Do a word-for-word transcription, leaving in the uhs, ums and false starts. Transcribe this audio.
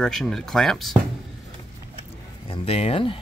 Direction it clamps. And then